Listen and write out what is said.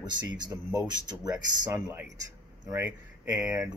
Receives the most direct sunlight, right? And